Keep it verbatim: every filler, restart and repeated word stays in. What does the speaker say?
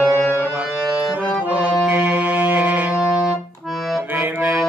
وکھ ہو کے وے میں۔